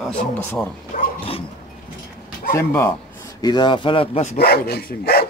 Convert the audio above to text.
سيمبا صار ضخم. سيمبا إذا فلت بس بقعد عند سيمبا.